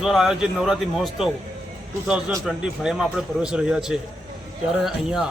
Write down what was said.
દ્વારા આયોજિત નવરાત્રિ મહોત્સવ 2025માં આપણે પ્રવેશી રહ્યા છે, ત્યારે અહીંયા.